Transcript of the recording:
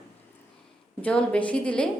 জল বেশি দিলে।